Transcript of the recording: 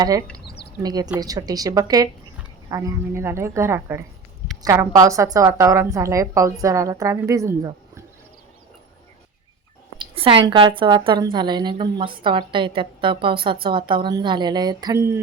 Crate मी घेतली छोटीशी bucket आणि आम्ही निघालो आहे घराकडे, कारण पावसाचं वातावरण झालं आहे. पाऊस जर आला तर आम्ही भिजून जाऊ. सायंकाळचं वातावरण झालं आहे आणि एकदम मस्त वाटतंय. त्यात पावसाचं वातावरण झालेलं आहे, थंड.